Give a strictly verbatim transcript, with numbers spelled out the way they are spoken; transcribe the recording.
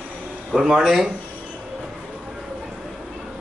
Good morning.